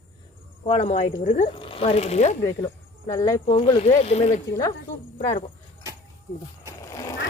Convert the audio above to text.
கோலம் ஆகிட்ட பிறகு மறுபடியும் இப்படி வைக்கணும். நல்லா பொங்கலுக்கு இந்த மாதிரி வச்சிங்கன்னா சூப்பராக இருக்கும்.